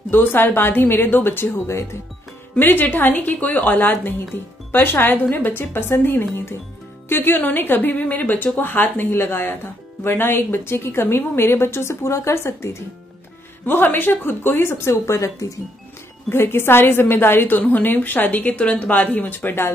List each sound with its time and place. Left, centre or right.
0.1 s a woman's voice: left
2.6 s a woman's voice: left
13.7 s a woman's voice: left
15.1 s speech: left
16.3 s a woman's voice: left